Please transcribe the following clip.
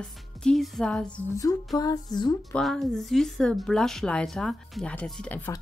Dieser super, super süße Blushlighter. Ja, der sieht einfach